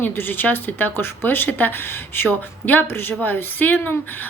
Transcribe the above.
Дуже часто також пишете, що я проживаю з сином.